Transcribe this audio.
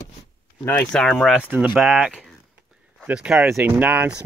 Nice armrest in the back. This car is a non-smoker.